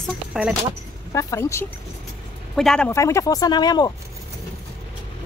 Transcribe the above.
Pra levar ela pra frente. Cuidado, amor. Faz muita força não, hein, amor?